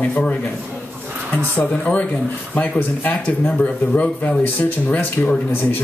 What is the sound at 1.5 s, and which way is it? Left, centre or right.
Speech, left.